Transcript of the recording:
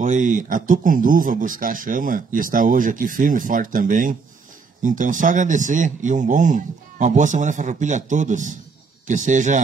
Foi a Tucunduva buscar a chama e está hoje aqui firme e forte também. Então, só agradecer e uma boa Semana Farroupilha a todos. Que seja